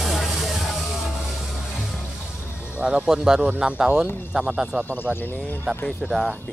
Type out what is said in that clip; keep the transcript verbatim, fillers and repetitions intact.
Walaupun baru enam tahun Kecamatan Selatan ini, tapi sudah.